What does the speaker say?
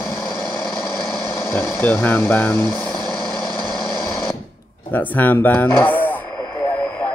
That's still ham bands. That's ham bands.